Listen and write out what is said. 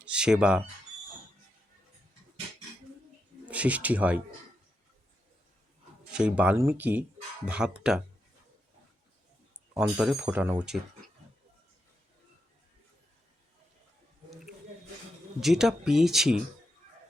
সেবা সৃষ্টি হয়, সেই বাল্মীকি ভাবটা অন্তরে ফোটানো উচিত। যেটা পেয়েছি।